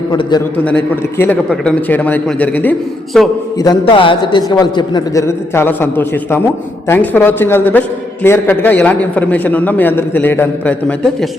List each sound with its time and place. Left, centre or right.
0.1 s a man's voice: centre
1.2 s a man's voice: centre
3.6 s a man's voice: centre